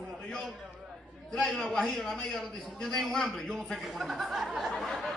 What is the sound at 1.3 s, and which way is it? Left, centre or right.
A man's voice, centre.